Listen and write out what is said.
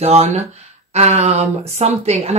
done something. And